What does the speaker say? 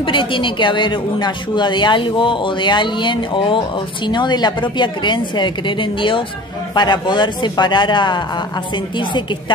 Siempre tiene que haber una ayuda de algo o de alguien, o si no de la propia creencia de creer en Dios para poder separar a sentirse que está.